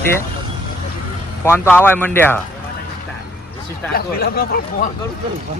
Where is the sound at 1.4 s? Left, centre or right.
Centre.